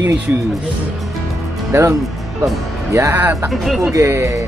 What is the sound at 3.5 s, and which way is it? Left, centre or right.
Speech, centre.